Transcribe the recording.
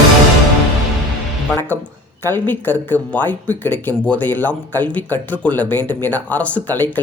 வணக்கம். கல்வி கற்க வாய்ப்பு கிடைக்கும் போதெல்லாம் கல்வி கற்றுக்கொள்ள வேண்டும் என அரசு கலைக்கல்லூரி.